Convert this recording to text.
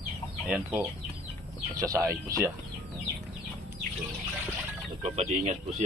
Ayan po, magsasaing po siya. So, nagpapadingas po siya.